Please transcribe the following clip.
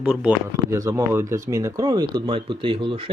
Бурбона. Тут я замовив для зміни крові, тут мають бути і голоши.